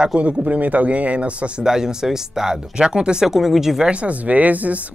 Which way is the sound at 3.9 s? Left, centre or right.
Right.